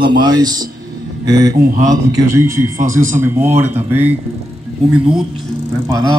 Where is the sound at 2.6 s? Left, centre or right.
Right.